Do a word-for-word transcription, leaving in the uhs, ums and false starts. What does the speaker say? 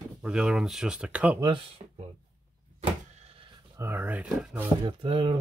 Where the other one's just a cutlass. But all right, now I got that out of